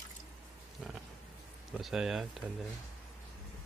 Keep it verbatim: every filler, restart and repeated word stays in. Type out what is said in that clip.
Nah, selesai ya, dan ya.